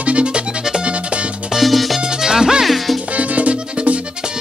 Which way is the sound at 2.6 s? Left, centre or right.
Centre.